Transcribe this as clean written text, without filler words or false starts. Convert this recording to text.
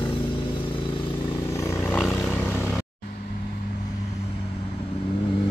(no speech)